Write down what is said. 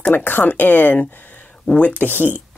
Gonna come in with the heat.